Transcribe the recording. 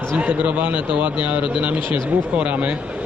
Zintegrowane to ładnie aerodynamicznie z główką ramy.